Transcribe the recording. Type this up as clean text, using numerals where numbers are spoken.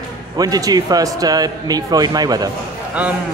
When did you first meet Floyd Mayweather?